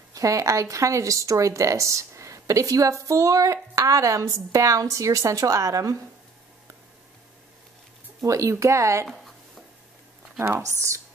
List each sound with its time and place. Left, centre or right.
0.1 s speech: right
8.2 s speech: right